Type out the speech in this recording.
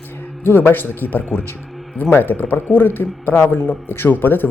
Тут ви бачите такий паркурчик. Ви маєте пропаркурити правильно. Якщо ви впадете,